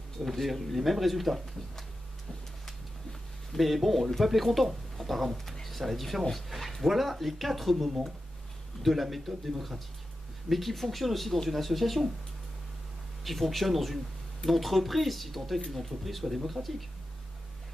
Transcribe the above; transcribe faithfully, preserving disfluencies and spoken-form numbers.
Des, les mêmes résultats. Mais bon, le peuple est content, apparemment. C'est ça la différence. Voilà les quatre moments de la méthode démocratique. Mais qui fonctionne aussi dans une association, qui fonctionne dans une entreprise, si tant est qu'une entreprise soit démocratique.